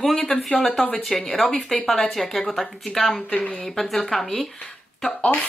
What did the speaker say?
Ogólnie ten fioletowy cień robi w tej palecie, jak ja go tak dźgam tymi pędzelkami, to